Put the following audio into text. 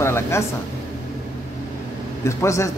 Para la casa. Después